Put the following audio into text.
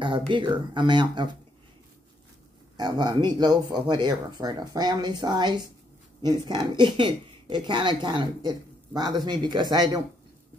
bigger amount of meatloaf or whatever for the family size. And it's kind of, it bothers me because I don't.